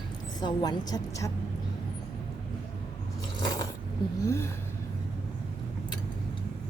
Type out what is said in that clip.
สวรรค์ชัดๆ